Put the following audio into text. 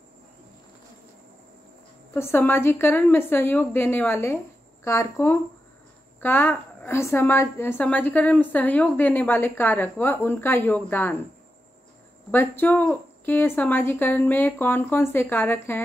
तो समाजीकरण में सहयोग देने वाले कारकों का समाजीकरण में सहयोग देने वाले कारक व उनका योगदान। बच्चों के समाजीकरण में कौन कौन से कारक हैं?